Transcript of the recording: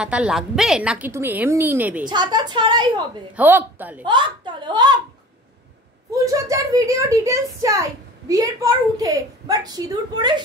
ছাতা লাগবে নাকি তুমি এমনি নেবে? ছাতা ছাড়াই হবে। হোক তাহলে। হোক তাহলে, হোক। ফুলশয্যার ভিডিও ডিটেলস চাই বিয়ের পর উঠে, বাট সিঁদুর পরে।